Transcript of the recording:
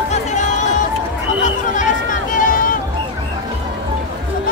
가세요. 선 밖으로 나가시면 안 돼요.